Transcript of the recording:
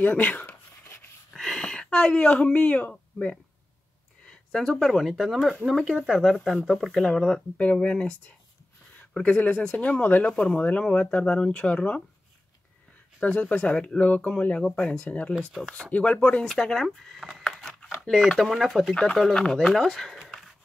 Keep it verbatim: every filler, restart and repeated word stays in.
Dios mío. Ay, Dios mío. Vean. Están súper bonitas. No me, no me quiero tardar tanto porque la verdad, pero vean este. Porque si les enseño modelo por modelo me voy a tardar un chorro. Entonces, pues a ver, luego cómo le hago para enseñarles todos. Igual por Instagram le tomo una fotito a todos los modelos.